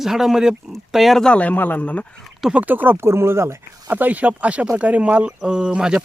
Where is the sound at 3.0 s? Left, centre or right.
Right.